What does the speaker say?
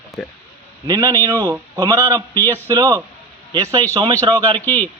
నిన్న నేను కొమరారం పిఎస్లో ఎస్ఐ సోమేశ్వరరావు గారికి